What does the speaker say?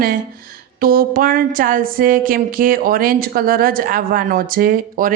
ને તો પણ ચાલશે, કેમ કે ઓરેન્જ કલર જ આવવાનો છે.